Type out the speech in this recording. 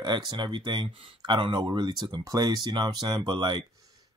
X and everything. I don't know what really took in place, you know what I'm saying? But like,